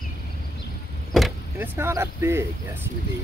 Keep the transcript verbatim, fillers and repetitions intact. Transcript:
And it's not a big S U V.